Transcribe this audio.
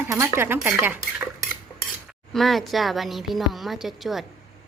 ถามมาจวดนำกันจ้ะ มาจ้า บัดนี้พี่น้องมาจวดๆ